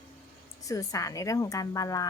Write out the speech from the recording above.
สื่อสารในเรื่องของการ balance